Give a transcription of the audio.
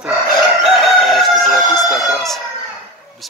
Конечно, золотистый окрас.